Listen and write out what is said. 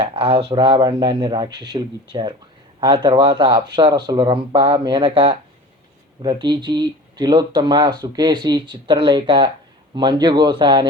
ఆ సురాభాండాన్ని రాక్షసులకు ఇచ్చారు. ఆ తర్వాత అప్సరసలు రంప, మేనక, ప్రతీచి, తిలోత్తమ, సుకేశి, చిత్రలేఖ, మంజుఘోష అనే.